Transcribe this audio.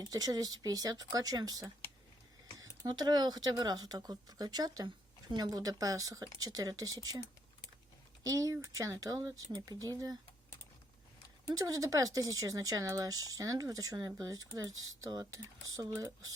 1250, вкачуємо все. Ну, треба його хоча б раз отак от прокачати. Щоб у нього був ДПС 4000. І вчений туалет не підійде. Ну, це буде ДПС 1000, звичайно, але ж я не думаю, що вони будуть кудись доставати. Особливо.